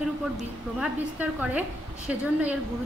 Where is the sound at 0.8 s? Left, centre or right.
Centre.